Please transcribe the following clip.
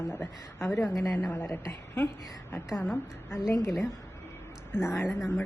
വന്നത്, അവരും അങ്ങനെ തന്നെ വളരട്ടെ. കാരണം അല്ലെങ്കിൽ നാളെ നമ്മുടെ